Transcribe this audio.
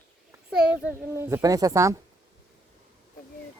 Все, я зупинився. Зупинися сам?